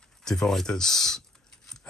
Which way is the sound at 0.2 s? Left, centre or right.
Centre.